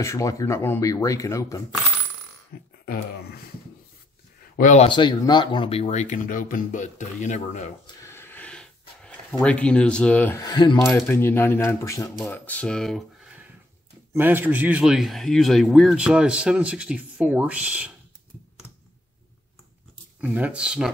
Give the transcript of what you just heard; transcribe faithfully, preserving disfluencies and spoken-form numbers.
Lock you're not gonna be raking open. Um, well, I say you're not gonna be raking it open, but uh, you never know. Raking is, uh, in my opinion, ninety-nine percent luck. So masters usually use a weird size seven sixty-fourths, and that's not